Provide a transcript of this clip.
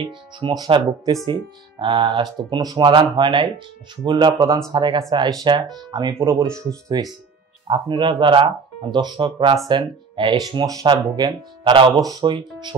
সমস্যায় ভুগতেছি, তো কোনো সমাধান হয় নাই। শফিউল্লাহ প্রধান স্যারের কাছে আইসা আমি পুরোপুরি সুস্থ হয়েছি। আপনারা যারা দর্শকরা আছেন, এই সমস্যায় ভোগেন, তারা অবশ্যই।